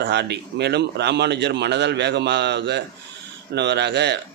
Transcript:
Hardy. மேலும் ராமானுஜர் மனதால் வேகமானவராக.